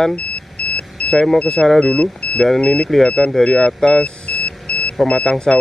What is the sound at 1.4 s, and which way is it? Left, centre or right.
Speech, left.